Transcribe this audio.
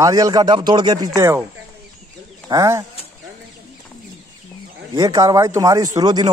नारियल का डब तोड़ के पीते हो, हैं? ये कार्रवाई तुम्हारी शुरू दिन।